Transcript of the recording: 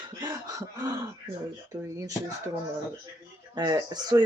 Тою іншою стороною.